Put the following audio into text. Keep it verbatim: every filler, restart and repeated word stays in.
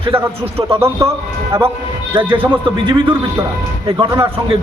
সে জায়গায় সুষ্ঠু তদন্ত এবং যে- যে সমস্ত বিজিবি দুর্বৃত্তরা এই ঘটনার সঙ্গে।